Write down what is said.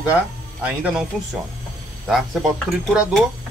Lugar, ainda não funciona, tá? Você bota o triturador.